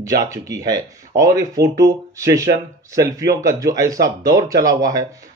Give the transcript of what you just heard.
जा चुकी है। और ये फोटो सेशन सेल्फियों का जो ऐसा दौर चला हुआ है।